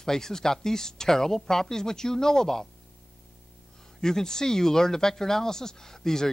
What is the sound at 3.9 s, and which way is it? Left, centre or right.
Speech, centre.